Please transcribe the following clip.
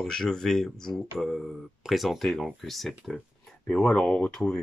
Je vais vous présenter donc cette PO. Alors on retrouve